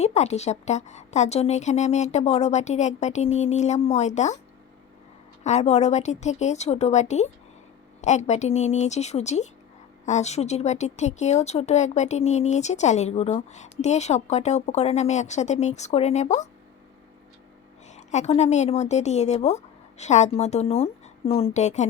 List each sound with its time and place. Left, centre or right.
0.0 s speech: left
5.4 s speech: left
17.8 s a woman's voice: left